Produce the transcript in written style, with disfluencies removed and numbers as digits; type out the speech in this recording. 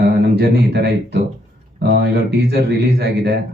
ನಮ್ಮ ಜರ್ನಿ ಈ ಥರ ಇತ್ತು. ಇವಾಗ ಟೀಸರ್ ರಿಲೀಸ್ ಆಗಿದೆ.